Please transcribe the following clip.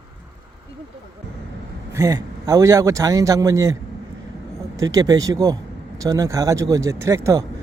네, 아버지하고 장인 장모님 들깨 베시고 저는 가가지고 이제 트랙터.